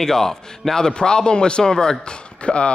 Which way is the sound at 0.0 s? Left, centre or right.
Centre.